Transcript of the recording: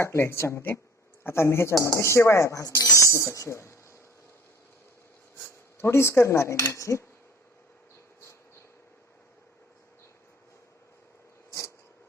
टाकलं ह्याच्यामध्ये. आता मी ह्याच्यामध्ये शेवया भाजणार आहे. शेवया थोडीच करणार आहे मी खीर.